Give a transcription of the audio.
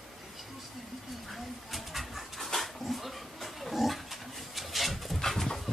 敵として見ていないからなんです。なるほど。